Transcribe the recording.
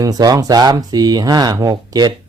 1 2 3 4 5 6 7